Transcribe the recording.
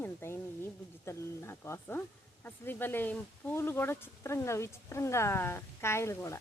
ఎంత అయినాయి బుజ్జి తల్లులు నా కోసం. అసలు భలే పూలు కూడా చిత్రంగా విచిత్రంగా కాయలు కూడా.